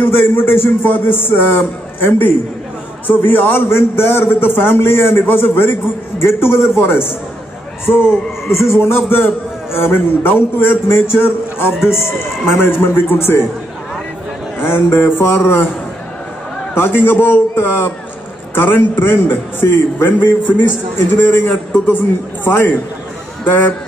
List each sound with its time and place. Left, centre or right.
0.0 s a man's voice: left
3.6 s a man's voice: left
14.6 s a man's voice: left
16.7 s a man's voice: left